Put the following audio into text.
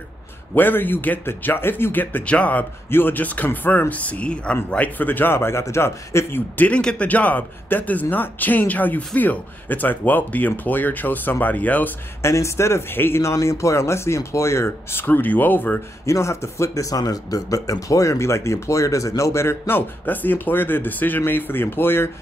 Whether you get the job, if you get the job, you'll just confirm, see, I'm right for the job. I got the job. If you didn't get the job, that does not change how you feel. It's like, well, the employer chose somebody else. And instead of hating on the employer, unless the employer screwed you over, you don't have to flip this on the employer and be like, the employer doesn't know better. No, that's the employer, the decision made for the employer.